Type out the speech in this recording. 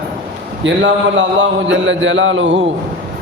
எல்லாம் வல்ல அல்லாஹு ஜல்ல ஜலாலுஹு.